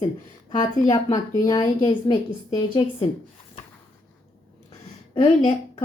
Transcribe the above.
Tatil yapmak, dünyayı gezmek isteyeceksin. Öyle.